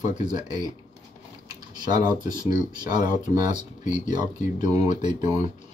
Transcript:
Fuck is an 8. Shout out to Snoop. Shout out to Master P. Y'all keep doing what they doing.